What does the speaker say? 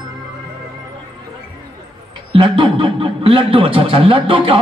लड्डू, लड्डू, अच्छा अच्छा, लड्डू क्या?